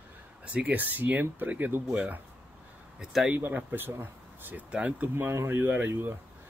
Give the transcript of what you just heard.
Así que siempre que tú puedas, está ahí para las personas. Si está en tus manos ayudar, ayuda.